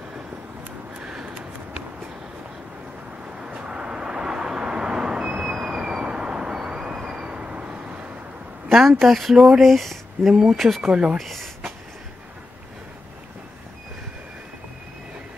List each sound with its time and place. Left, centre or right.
3.3 s vehicle: centre
8.7 s a woman's voice: centre
10.9 s speech: right
11.1 s a woman's voice: centre